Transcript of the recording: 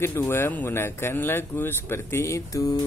Kedua menggunakan lagu seperti itu.